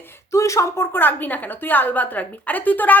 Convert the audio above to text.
তুই সম্পর্ক রাখবি না কেন, তুই আলবাত রাখবি। আরে তুই তো।